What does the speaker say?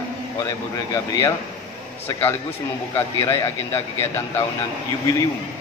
Oleh Bruder Gabriel sekaligus membuka tirai agenda kegiatan tahunan Yubileum.